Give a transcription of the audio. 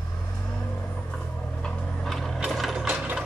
(no speech)